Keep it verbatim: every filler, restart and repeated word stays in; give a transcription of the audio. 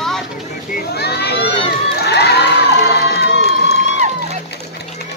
Number thirteen.